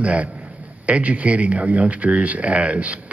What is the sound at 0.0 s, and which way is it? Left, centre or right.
A man's voice, right.